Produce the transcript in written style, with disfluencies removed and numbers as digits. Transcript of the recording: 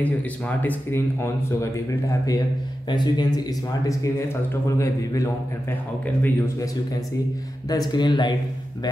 Smart screen on, so guys, we will tap here. As you can see smart screen, guys, first of all guys, we will on, and how can we use, guys, you can see the screen light.